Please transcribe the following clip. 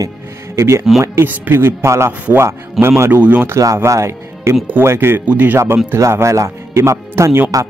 Ebyen, mwen espere pa lafwa, mwen mande w yon travay, e m kwè ke ou deja ban m travay la, e m ap tann yon.